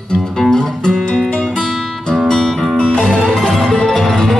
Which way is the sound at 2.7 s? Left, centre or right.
Left.